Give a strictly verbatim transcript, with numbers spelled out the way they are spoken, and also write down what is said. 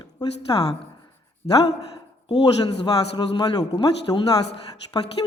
Ось так. Да? Кожен з вас розмальовку. Бачите, у нас шпаківня.